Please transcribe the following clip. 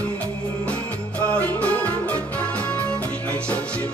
通，为爱伤心。